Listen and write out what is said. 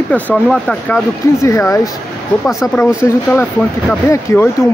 Pessoal, no atacado, R$15. Vou passar para vocês o telefone que tá bem aqui, 81.